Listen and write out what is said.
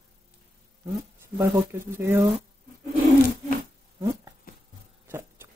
응? 신발 벗겨주세요. 응? 자, 이쪽.